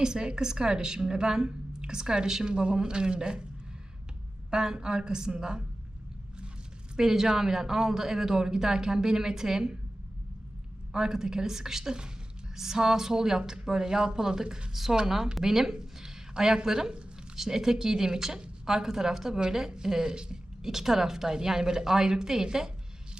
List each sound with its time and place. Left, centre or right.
0.0 s speech: right
2.5 s a man's voice: right
4.5 s speech: right
6.9 s speech: centre
10.9 s a woman's voice: centre
15.4 s a sound: centre
16.6 s a woman's voice: right
20.6 s a woman's voice: centre